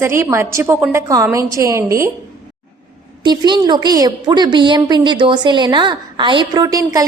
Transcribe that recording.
సరే మర్చిపోకుండా కామెంట్ చేయండి. టిఫిన్లోకి ఎప్పుడు బియ్యం పిండి దోశలేనా? High protein.